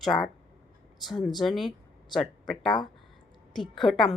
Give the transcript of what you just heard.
चाट झणझणीत, चटपटा, तिखट.